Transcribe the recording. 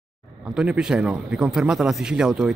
Antonio Piceno, riconfermata la Sicilia autorità.